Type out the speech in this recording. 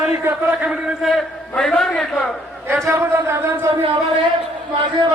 आणि जत्रा कमिटीने जे मैदान घेतलं, याच्याबद्दल दादांचा मी आभार आहे. माझे.